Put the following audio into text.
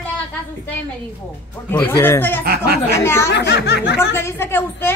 Le haga caso a usted, me dijo. Porque yo no estoy así como usted me hace. Porque dice que usted.